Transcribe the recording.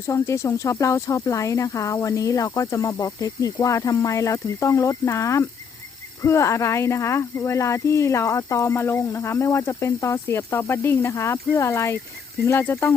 ช่องเจ๊ชงชอบเล่าชอบไลค์นะคะ วันนี้เราก็จะมาบอกเทคนิคว่าทำไมเราถึงต้องรดน้ำ เพื่ออะไรนะคะ เวลาที่เราเอาตอมาลงนะคะ ไม่ว่าจะเป็นตอเสียบตอ budding นะคะ เพื่ออะไรถึงเราจะต้อง